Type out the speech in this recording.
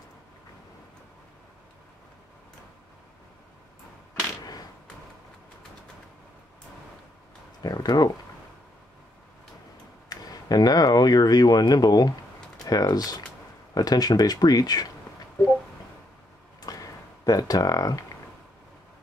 There we go. And now your V1 Nimble has a tension-based breech that